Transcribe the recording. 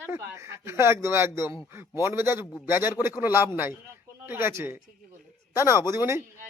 একদম একদম, মন মেজাজ বেজার করে কোনো লাভ নাই, ঠিক আছে, তাই না বৌদিমণি?